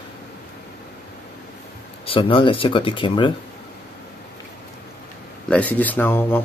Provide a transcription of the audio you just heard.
So now let's check out the camera. Like I said just now,